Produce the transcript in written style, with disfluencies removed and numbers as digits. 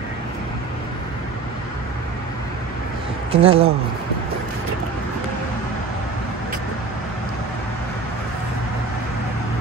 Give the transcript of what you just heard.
Canelo.